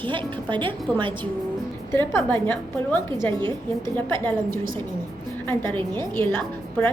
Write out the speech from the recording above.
Kepada pemaju. Terdapat banyak peluang kerjaya yang terdapat dalam jurusan ini. Antaranya ialah